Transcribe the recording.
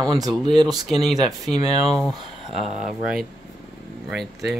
That one's a little skinny, that female, right there.